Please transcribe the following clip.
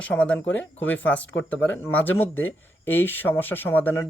সমাধান করে খুবই ফাস্ট করতে পারেন। মাঝে মধ্যে এই সমস্যা সমাধানের।